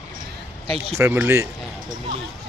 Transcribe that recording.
ใกล้ชิด Family. Family.